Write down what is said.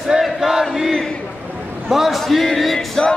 Σε καλή, μας κήρυξαν.